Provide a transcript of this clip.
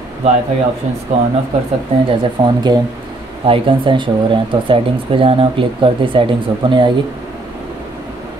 Wifi options को on off कर सकते हैं, जैसे फ़ोन के आइकन्स हैं शो हो रहे हैं, तो सेटिंग्स पे जाना, क्लिक करते ही सेटिंग्स ओपन हो जाएगी।